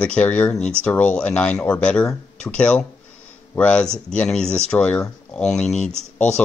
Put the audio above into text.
The carrier needs to roll a 9 or better to kill, whereas the enemy's destroyer also